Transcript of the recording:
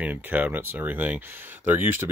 Painted cabinets and everything. There used to